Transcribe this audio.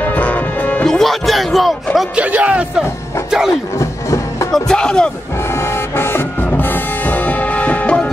Do one thing wrong, I'm getting your ass out. I'm telling you. I'm tired of it.